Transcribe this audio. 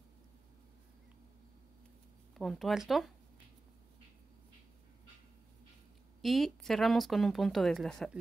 Punto alto. Y cerramos con un punto